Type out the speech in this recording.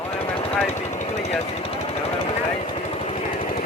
હવે અમે ખાઈ પી નીકળી ગયા છીએ. હવે અમે જઈએ છીએ.